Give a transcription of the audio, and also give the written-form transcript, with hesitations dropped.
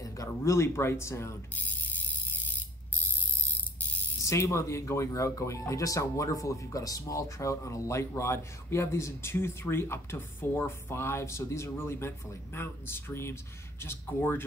And got a really bright sound. Same on the ingoing or outgoing. They just sound wonderful if you've got a small trout on a light rod. We have these in 2, 3, up to 4, 5. So these are really meant for like mountain streams, just gorgeous.